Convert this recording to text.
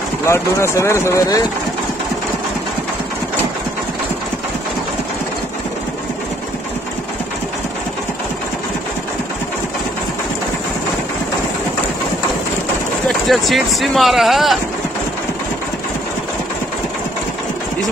लाडू ने सवेरे सवेरे। छींट सी मारा है। इस।